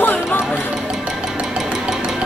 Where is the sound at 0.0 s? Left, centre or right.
Left.